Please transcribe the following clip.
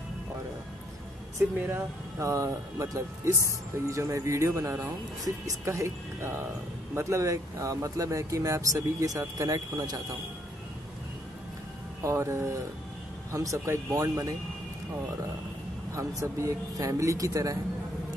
और सिर्फ मेरा मतलब इस ये जो मैं वीडियो बना रहा हूँ, सिर्फ इसका एक मतलब है कि मैं आप सभी के साथ कनेक्ट होना चाहता हूँ और हम सबका एक बॉन्ड बने और हम सब भी एक फैमिली की तरह हैं।